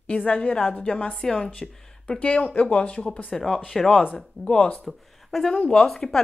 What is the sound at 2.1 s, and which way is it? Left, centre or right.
Speech, left.